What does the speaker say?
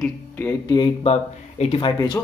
88 বা 85 পেয়েছো।